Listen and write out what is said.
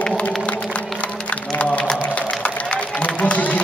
Não consegui.